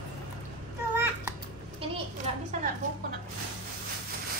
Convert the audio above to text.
Ini nggak bisa nak buku nak.